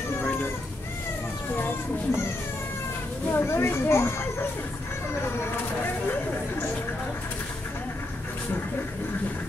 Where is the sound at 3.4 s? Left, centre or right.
Left.